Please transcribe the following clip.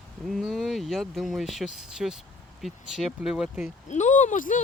Ну, я думаю, що щось підчеплювати. Ну, можливо.